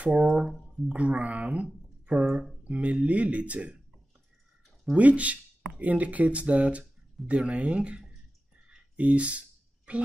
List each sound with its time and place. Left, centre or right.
0.0 s speech: centre
4.9 s speech: right
8.6 s a sound: centre